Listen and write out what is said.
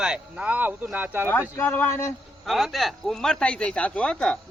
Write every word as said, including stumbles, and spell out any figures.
ના, આવું તો ના ચાલે બસ પછી. કરવાને. હવે તે ઉંમર થઈ જઈ સાચું હો કે.